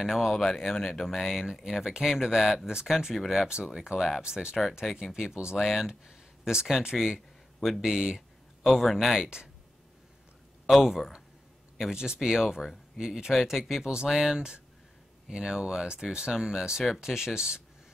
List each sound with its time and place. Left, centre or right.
0.0 s speech: centre
0.5 s speech: centre
5.6 s speech: centre
5.9 s speech: centre
8.7 s speech: centre
9.2 s speech: centre
10.7 s speech: centre
11.9 s speech: centre